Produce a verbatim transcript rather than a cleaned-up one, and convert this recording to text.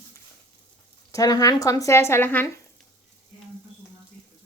Sarahan, kom se Sarahan.